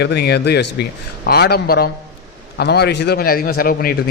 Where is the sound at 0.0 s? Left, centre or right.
Left.